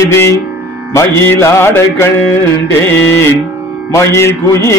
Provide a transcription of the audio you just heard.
மயிலாட கண்டேன் மயில் குயில்.